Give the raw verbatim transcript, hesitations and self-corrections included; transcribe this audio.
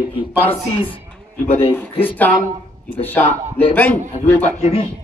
Ki Parsis, ki badai ki Kristan, ki besha lebeng hajwe pat kiri.